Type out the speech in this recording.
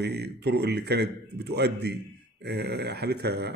والطرق اللي كانت بتؤدي حالتها.